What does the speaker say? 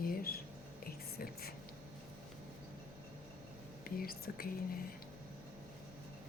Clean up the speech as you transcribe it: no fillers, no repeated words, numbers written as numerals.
Bir eksilt. Bir sık iğne.